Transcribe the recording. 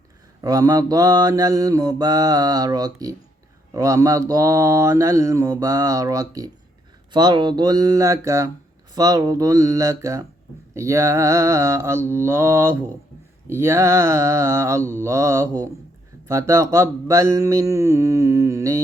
রমাদান আল মুবারক, রমাদান আল মুবারক, ফরদুল লাকা, ফরদুল লাকা, ইয়া আল্লাহ, ইয়া আল্লাহ, ফাতাকাব্বাল মিন্নি।